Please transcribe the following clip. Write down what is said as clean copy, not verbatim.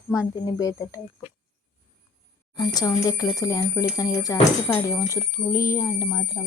ಮಂತಿನಿ ಬೇತೆ ಟೈಪ್. ಅಂಚ ಉಂದೆಕ್ಲ ತೂಲೆ ಯಾನ್ ಪುಳಿತ ನೀರು ಜಾಸ್ತಿ ಪಾಡಿಯೆ, ಒಂಚೂರು ಪುಳಿ ಆಂಡ ಮಾತ್ರ.